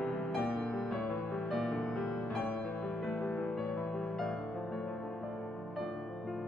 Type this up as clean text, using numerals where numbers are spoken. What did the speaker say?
(no speech)